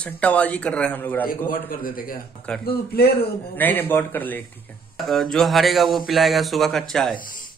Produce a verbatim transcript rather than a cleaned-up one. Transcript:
सट्टाबाजी कर रहे हैं हम लोग रात को। एक बॉट कर देते क्या? कर तो प्लेयर। नहीं नहीं बॉट कर ले, ठीक है। जो हारेगा वो पिलाएगा सुबह का चाय।